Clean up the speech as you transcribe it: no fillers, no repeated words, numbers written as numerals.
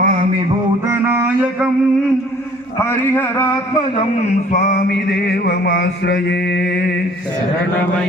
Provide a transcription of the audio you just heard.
స్వామి భూతనాయకం హరిహరాత్మజం స్వామి దేవమాశ్రయే. శరణమై.